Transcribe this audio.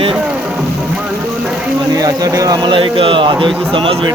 आणि अशा ठिकाणी आम्हाला एक आदिवासी समाज भेट.